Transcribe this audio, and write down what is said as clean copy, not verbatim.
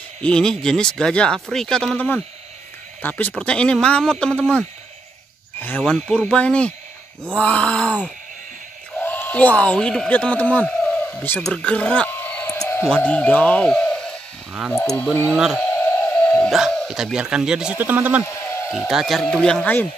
Ini jenis gajah Afrika teman-teman. Tapi sepertinya ini mamut teman-teman. Hewan purba ini. Wow. Wow, hidup dia teman-teman. Bisa bergerak. Wadidaw. Mantul bener. Udah, kita biarkan dia di situ teman-teman. Kita cari dulu yang lain.